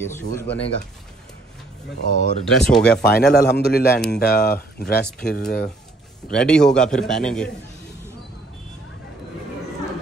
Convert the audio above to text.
ये शूज़ बनेगा और ड्रेस हो गया फाइनल अल्हम्दुलिल्लाह। एंड ड्रेस फिर रेडी होगा, फिर पहनेंगे।